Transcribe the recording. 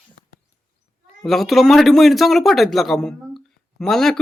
लका तुला मराठी महिने चांगलं पाठायचं का मग? मला.